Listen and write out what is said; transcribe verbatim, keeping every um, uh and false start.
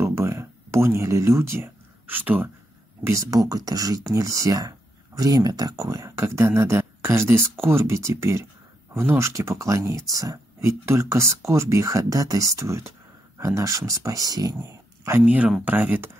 Чтобы поняли люди, что без Бога-то жить нельзя. Время такое, когда надо каждой скорби теперь в ножки поклониться, ведь только скорби и ходатайствуют о нашем спасении. А миром правит.